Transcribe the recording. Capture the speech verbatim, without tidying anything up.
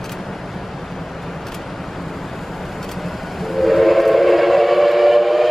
(no speech)